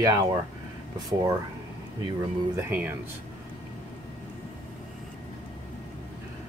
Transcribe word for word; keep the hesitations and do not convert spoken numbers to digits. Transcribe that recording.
Hour before you remove the hands.